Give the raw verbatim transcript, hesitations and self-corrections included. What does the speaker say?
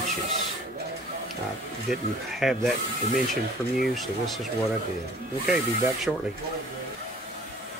Inches. I didn't have that dimension from you, so this is what I did. Okay, be back shortly.